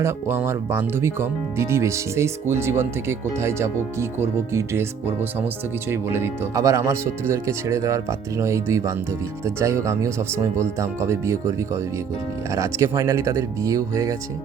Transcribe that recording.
ও আমার বান্ধবী কম, দিদি বেশি। সেই স্কুল জীবন থেকে কোথায় যাব, কি করব, কি ড্রেস পরবো, সমস্ত কিছুই বলে দিত। আবার আমার শত্রুদেরকে ছেড়ে দেওয়ার পাত্রী নয় এই দুই বান্ধবী। তো যাই হোক, আমিও সবসময় বলতাম কবে বিয়ে করবি, কবে বিয়ে করবি। আর আজকে ফাইনালি তাদের বিয়েও হয়ে গেছে।